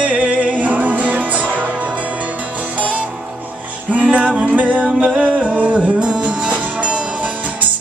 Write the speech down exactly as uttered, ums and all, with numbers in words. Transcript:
And I remember.